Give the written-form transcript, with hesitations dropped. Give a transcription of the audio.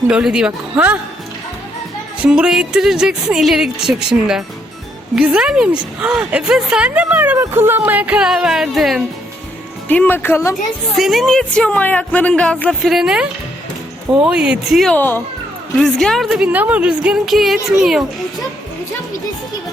Böyle değil bak. Ha? Şimdi buraya ittireceksin, ileri gidecek şimdi. Güzel miymiş? Ha, Efe sen de mi araba kullanmaya karar verdin? Bin bakalım. Senin yetiyor mu ayakların gazla frene? O yetiyor. Rüzgar da bindi ama rüzgarınki yetmiyor. Uçak vitesi gibi.